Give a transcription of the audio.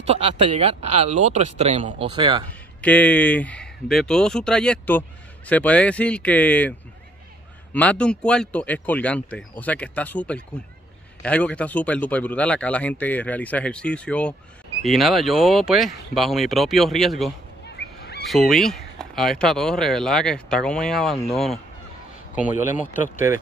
Hasta llegar al otro extremo. O sea, que de todo su trayecto se puede decir que más de un cuarto es colgante. O sea que está súper cool. Es algo que está súper duper brutal. Acá la gente realiza ejercicio. Y nada, yo pues bajo mi propio riesgo subí a esta torre, ¿verdad? Que está como en abandono, como yo les mostré a ustedes.